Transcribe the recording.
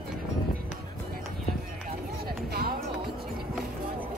C'è Paolo oggi.